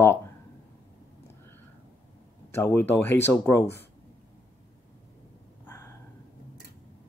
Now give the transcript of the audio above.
落，就會到 Hazel Grove。